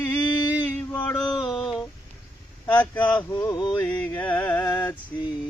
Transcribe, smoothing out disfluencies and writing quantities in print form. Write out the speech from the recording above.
বড় একা হয়ে গেছি।